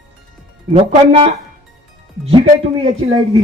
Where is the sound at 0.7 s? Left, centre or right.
Right.